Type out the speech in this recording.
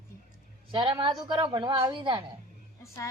શરમ આદુ કરો, ભણવા આવી જાણે. સાહેબ.